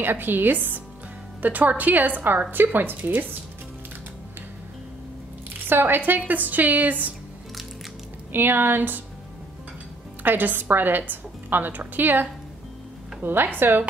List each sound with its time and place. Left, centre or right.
0.0 s a woman's voice: right
5.7 s a woman's voice: right
8.3 s speech: right
10.2 s a woman's voice: right